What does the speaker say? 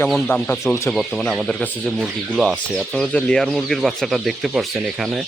কেমন দামটা চলছে বর্তমানে আমাদের কাছে যে মুরগিগুলো আছে। আপনারা যে লেয়ার মুরগির বাচ্চাটা দেখতে পাচ্ছেন এখানে।